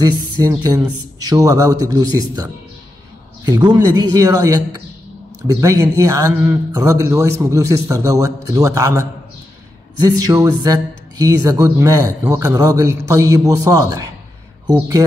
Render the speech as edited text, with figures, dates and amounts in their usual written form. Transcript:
This sentence show about Gloucester. الجملة دي إيه رأيك؟ بتبين إيه عن الراجل اللي هو اسمه جلوسيستر دوت اللي هو اتعمى؟ This shows that he is a good man، هو كان راجل طيب وصالح. Who.